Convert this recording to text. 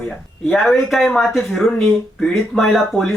यावेळी काही माथे फिरूंनी पीडित महिला पोलीस.